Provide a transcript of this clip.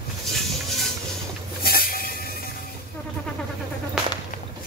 (no speech)